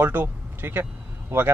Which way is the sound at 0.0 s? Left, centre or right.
Right.